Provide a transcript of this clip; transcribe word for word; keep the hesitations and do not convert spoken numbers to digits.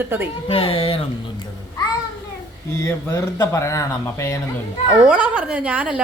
ഇട്ടതേ. പേനൊന്നുമില്ലത്. ഈ വെറുതെ പറയണാണ് അമ്മ, പേനൊന്നുമില്ല. ഓളാ പറഞ്ഞത്, ഞാനല്ല.